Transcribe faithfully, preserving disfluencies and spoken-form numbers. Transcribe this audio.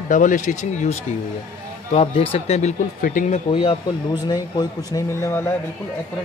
Double stitching use की हुई है। तो आप देख सकते हैं बिल्कुल फिटिंग में कोई आपको लूज़ नहीं, कोई कुछ नहीं मिलने वाला है, बिल्कुल एक्यूरेट।